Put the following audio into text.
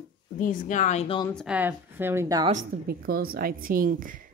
This guy don't have fairy dust because I think